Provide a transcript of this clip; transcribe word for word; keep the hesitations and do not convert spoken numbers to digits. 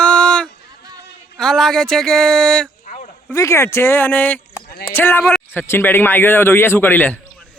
આ લાગે છે કે વિકેટ છે અને છેલ્લા બોલ. સચિન બેટિંગમાં આવી ગયો છે, જોઈએ શું કરી લે.